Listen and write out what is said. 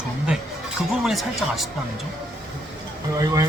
좋은데 그 부분이 살짝 아쉽다는 점.